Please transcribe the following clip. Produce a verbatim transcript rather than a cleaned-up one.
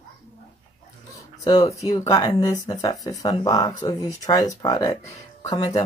So if you've gotten this in the FabFitFun box, or if you've tried this product, comment down.